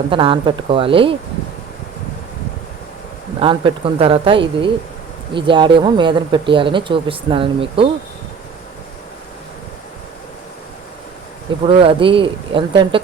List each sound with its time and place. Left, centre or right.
0.1 s speech: right
3.4 s speech: right
11.6 s speech: right